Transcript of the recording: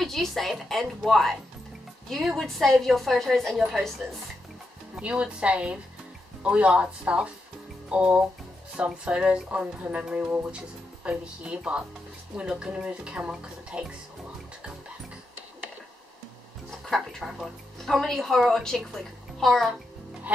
Would you save and why? You would save your photos and your posters. You would save all your art stuff or some photos on her memory wall, which is over here, but we're not going to move the camera because it takes a while to come back. Yeah. It's a crappy tripod. Comedy, horror or chick flick? Horror.